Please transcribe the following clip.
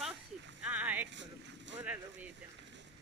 Sì. Ah, eccolo, ora lo vedo.